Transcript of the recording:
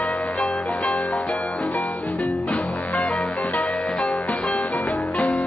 (no speech)